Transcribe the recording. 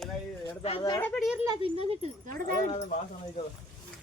ಬೇಡ ಬೇಡ, ಇರ್ಲ ಅದು ಇನ್ನೊಂದಿಟ್ಟು ದೊಡ್ಡದಾಗಲಿ. ವಾಸನೆ ಐತದ.